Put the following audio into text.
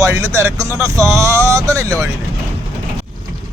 വഴിയിൽ തിരക്കുന്നുണ്ട സാധനം ഇല്ല വഴിയിൽ.